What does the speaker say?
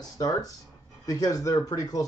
Starts because they're pretty close.